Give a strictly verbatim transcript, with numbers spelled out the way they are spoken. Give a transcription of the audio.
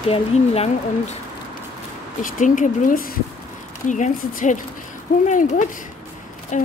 Berlin lang und ich denke bloß die ganze Zeit, oh mein Gott,